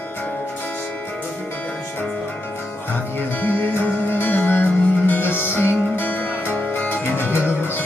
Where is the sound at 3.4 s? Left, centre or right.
Left.